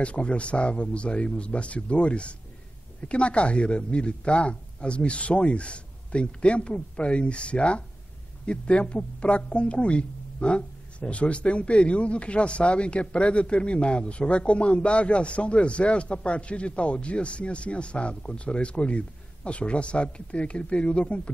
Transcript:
Conversávamos aí nos bastidores, é que na carreira militar as missões têm tempo para iniciar e tempo para concluir, né? Os senhores têm um período que já sabem que é pré-determinado. O senhor vai comandar a aviação do Exército a partir de tal dia, assim, assim, assado, quando o senhor é escolhido. Mas o senhor já sabe que tem aquele período a cumprir.